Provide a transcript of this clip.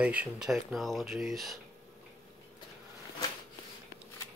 Technologies.